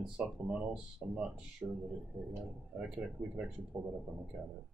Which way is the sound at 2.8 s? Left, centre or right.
Centre.